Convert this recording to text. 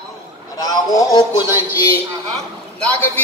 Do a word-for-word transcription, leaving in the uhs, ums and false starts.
Rago uku zan je. Na ga.